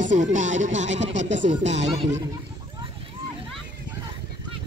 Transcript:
สู้ตายด้วยค่ะไอ้คำปอนก็สู้ตายวันนี้